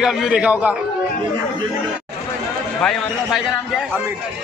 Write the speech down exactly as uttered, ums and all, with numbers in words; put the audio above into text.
का व्यू देखा होगा। भाई हमारे साथ, भाई का नाम क्या है? अमित।